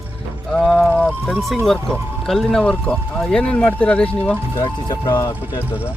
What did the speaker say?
Fencing work, ಕಲ್ಲಿನ work. ಏನೇನು ಮಾಡ್ತೀರಾ ಹರೀಶ್ ನೀವು? ದ್ರಾಕ್ಷಿ ಚಪ್ರ ಕುಚ್ಚ ಇರ್ತದೆ.